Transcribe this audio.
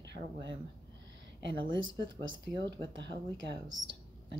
her womb. And Elizabeth was filled with the Holy Ghost, and